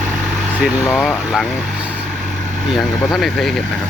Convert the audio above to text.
ซีลล้อหลัง อีหยังก็บ่ทันได้เคยเห็นนะครับ